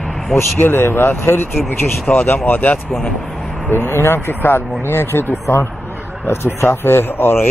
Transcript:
مشکله و خیلی طول می‌کشه تا آدم عادت کنه. این هم که سلمونیه که دوستان تو صف آرایش.